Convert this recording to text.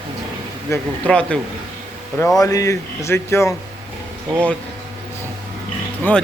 Як втратив реалії життя. От. Ну, а